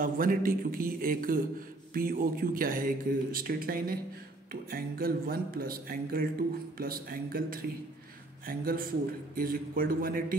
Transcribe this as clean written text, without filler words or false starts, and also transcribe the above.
180, क्योंकि एक POQ क्या है, एक स्ट्रेट लाइन है। तो angle 1 plus angle 2 plus angle 3 angle 4 is equal to 180।